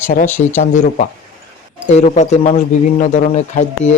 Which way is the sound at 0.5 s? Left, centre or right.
Left.